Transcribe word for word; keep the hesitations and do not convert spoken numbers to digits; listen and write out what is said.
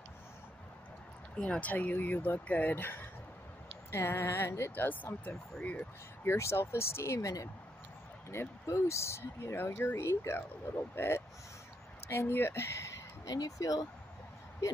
you know, tell you you look good, and it does something for you, your self-esteem, and it, and it boosts, you know, your ego a little bit, and you, and you feel, you